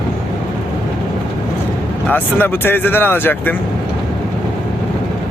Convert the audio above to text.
Aslında bu teyzeden alacaktım.